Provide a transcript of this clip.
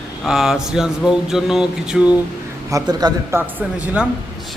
আর শ্রেয়াংশবাবুর জন্য কিছু হাতের কাজের টাস্ক এনেছিলাম।